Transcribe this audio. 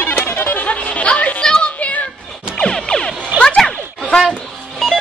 Oh, it's still up here. Watch out! Okay.